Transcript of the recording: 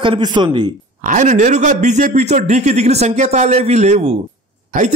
కనిపిస్తోంది. ఆయన నేరుగా బీజేపీతో ఢీకి దిగిన సంకేతాలేవీ లేవు. అయితే